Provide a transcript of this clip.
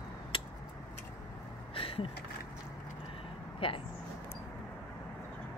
Okay.